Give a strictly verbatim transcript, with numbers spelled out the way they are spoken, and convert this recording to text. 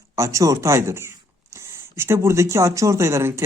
açıortaydır. İşte buradaki açıortayların